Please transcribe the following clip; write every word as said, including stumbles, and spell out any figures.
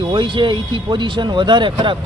હોય છે એથી પોઝિશન વધારે ખરાબ.